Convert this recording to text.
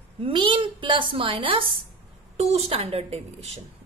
Mean plus minus 2 standard deviation.